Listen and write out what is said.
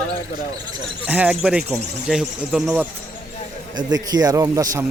হ্যাঁ, একবারেই কম। যাই হোক, ধন্যবাদ। দেখি আরও আমরা সামনে।